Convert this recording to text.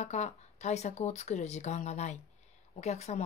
か対策を作る時間がない。お客様。